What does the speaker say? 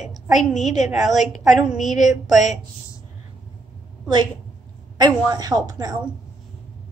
I need it now. Like, I don't need it, but like, I want help now.